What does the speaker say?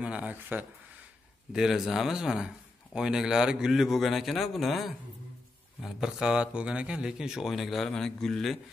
Mana akfa derazamiz, mana oynaklari gulli bo'lgan ekan buni. Mana bir qavat bo'lgan ekan, lekin shu oynaklari mana gulli.